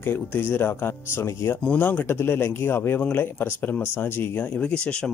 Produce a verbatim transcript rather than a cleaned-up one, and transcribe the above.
ഉത്തേജിതരാക്കാൻ ശ്രമിക്കുക. മൂന്നാം ഘട്ടത്തിലെ ലൈംഗിക അവയവങ്ങളെ പരസ്പരം മസാജ് ചെയ്യുക. ഇവയ്ക്ക് ശേഷം.